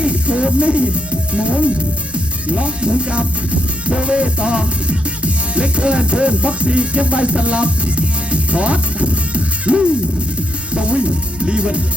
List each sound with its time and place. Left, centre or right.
0.0 s music: right
10.8 s music: right